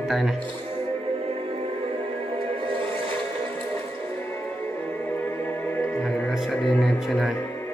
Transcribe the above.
Tay này. Hai đứa sẽ đi lên trên đây.